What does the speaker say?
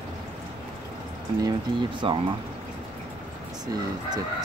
วันนี้วันที่ 22 เนาะ 47